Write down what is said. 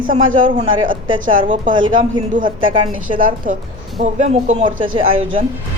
समाजावर होणारे अत्याचार व पहलगाम हिंदू हत्याकांड निषेधार्थ भव्य मूकमोर्चाचे आयोजन.